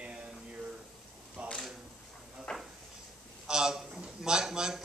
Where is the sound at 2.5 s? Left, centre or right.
Centre.